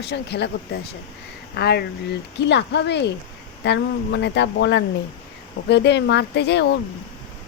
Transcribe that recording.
সঙ্গে খেলা করতে আসে। আর কি লাফাবে তার মানে তা বলার নেই। ওকে যদি আমি মারতে যাই, ও।